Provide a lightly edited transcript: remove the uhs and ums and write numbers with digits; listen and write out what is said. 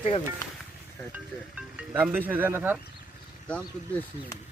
টাকা পিস। 60 টাকা। দাম বেশি হয়ে যায় না স্যার? দাম তো বেশি।